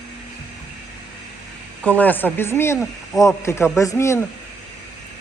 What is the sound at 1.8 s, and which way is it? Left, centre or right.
A man's voice, centre.